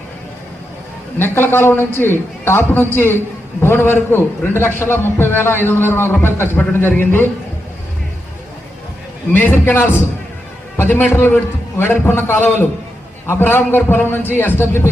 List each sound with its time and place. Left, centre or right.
1.2 s a man's voice: left
9.3 s a man's voice: left